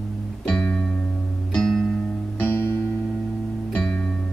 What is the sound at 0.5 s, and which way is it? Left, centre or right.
Music, centre.